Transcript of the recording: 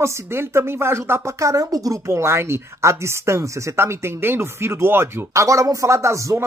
Dele também vai ajudar pra caramba o grupo online à distância. Você tá me entendendo, filho do ódio? Agora vamos falar da zona.